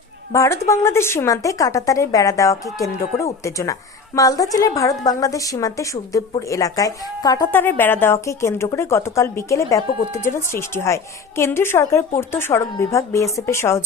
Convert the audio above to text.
ভারত বাংলাদেশ সীমান্তে কাঁটাতারের বেড়া দেওয়াকে কেন্দ্র করে উত্তেজনা। মালদা জেলার ভারত বাংলাদেশ সীমান্তে সুখদেবপুর এলাকায় কাঁটাতারের বেড়া দেওয়াকে কেন্দ্র করে গতকাল বিকেলে ব্যাপক উত্তেজনা সৃষ্টি হয়। কেন্দ্রীয় সরকারের পূর্ত সড়ক বিভাগ বিএসএফ এর।